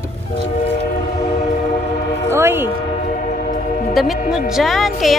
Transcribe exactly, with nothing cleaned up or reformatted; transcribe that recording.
Oy! Damit mo dyan, kaya.